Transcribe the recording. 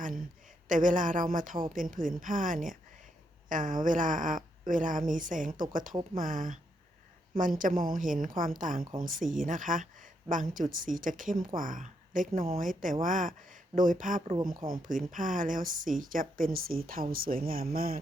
แต่เวลาเรามาทอเป็นผืนผ้าเนี่ย เวลามีแสงตกกระทบมา มันจะมองเห็นความต่างของสีนะคะ บางจุดสีจะเข้มกว่าเล็กน้อย แต่ว่าโดยภาพรวมของผืนผ้าแล้วสีจะเป็นสีเทาสวยงามมาก